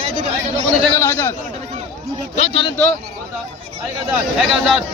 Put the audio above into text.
1050 টাকা হাজার। চলেন তো। 1000, 1000।